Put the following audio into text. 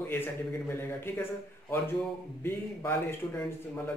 A certificate मिलेगा, ठीक है सर। और जो बी वाले स्टूडेंट्स मतलब।